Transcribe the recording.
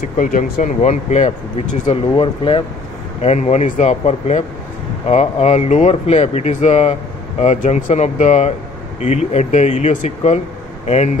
Junction, one flap which is the lower flap and one is the upper flap. Lower flap, it is the junction of the at the ileocecal, and